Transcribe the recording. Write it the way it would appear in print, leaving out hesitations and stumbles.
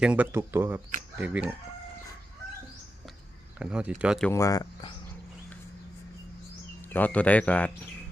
ก่งเบิดทุกตัวครับเลขวิ่ง คันเฮาสิเจาะจงว่า เจาะตัวใดก็อาจ